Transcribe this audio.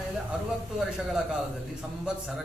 60 ವರ್ಷಗಳ ಕಾಲದಲ್ಲಿ ಸಂವತ್ಸರ.